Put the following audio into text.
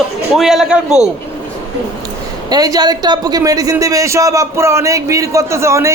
ওই এলাকার বউ। এই যে আরেকটা আপুকে মেডিসিন দেবে। এসব আপুরা অনেক ভিড় করতেছে, অনেক।